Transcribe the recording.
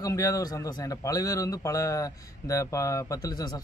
முடியாத ஒரு சந்தோஷம். என்கிட்ட பல பேர் வந்து பல இந்த 10 லட்சம்.